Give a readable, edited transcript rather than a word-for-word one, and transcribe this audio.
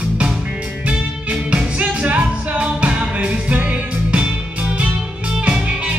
Since I saw my baby's face.